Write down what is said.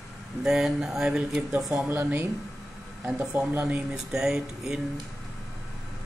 Then I will give the formula name, and the formula name is date in.